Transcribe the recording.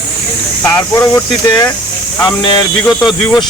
তার পরবর্তীতে আপনার বিগত 2 বছর।